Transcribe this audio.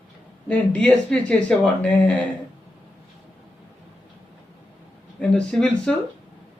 నేను డిఎస్పి చేసేవాడిని. నేను సివిల్స్.